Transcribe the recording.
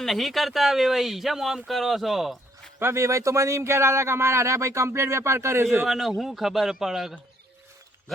નહીં કરતા વેવાઈ, શેમ આમ કરો છો? પણ વેવાઈ તો મને એમ કહેતા હતા કે અમારા અરે ભાઈ કમ્પ્લીટ વેપાર કરે છે. એવાનો હું ખબર પડે?